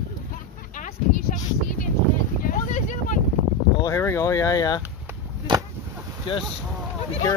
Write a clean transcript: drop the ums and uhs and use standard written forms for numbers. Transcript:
Ask and you shall receive, Antoinette. Oh, there's the other one. Oh, here we go. Yeah, yeah. Just be careful.